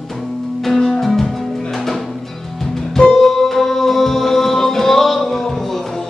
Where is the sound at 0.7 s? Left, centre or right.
Centre.